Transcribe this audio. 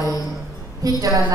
พิจารณา